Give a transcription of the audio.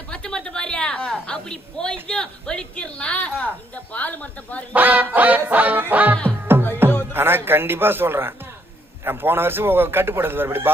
பத்து மரத்தை பாரு, அப்படி போயிட்டு வலிச்சிடலாம். இந்த பால் மரத்தை பாருங்க. ஆனா கண்டிப்பா சொல்றேன், நான் போன வருஷம் கட்டுப்படுறது பாரு, இப்படி.